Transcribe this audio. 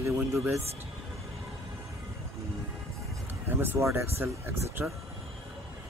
Window based, MS Word, Excel, etc.